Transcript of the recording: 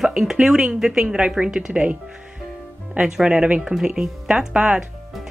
Including the thing that I printed today. And it's run out of ink completely. That's bad.